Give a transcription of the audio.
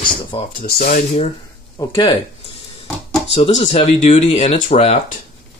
Stuff off to the side here. Okay, so this is heavy duty and it's wrapped.